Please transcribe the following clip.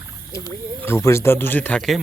রূপেশ দাদু যে থাকে।